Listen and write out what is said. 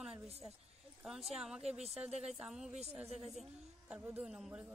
মনের বিশ্বাস, কারণ সে আমাকে বিশ্বাস দেখাইছে, আমিও বিশ্বাস দেখাইছি, তারপর 2 নম্বরে।